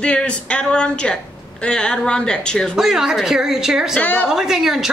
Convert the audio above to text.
There's Adirondack chairs. Well, you don't have to carry a chair, so the only thing you're in